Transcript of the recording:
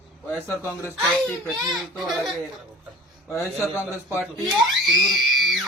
YSR Congress party ప్రతినిధులతో, అలాగే YSR Congress party Tiruvuru.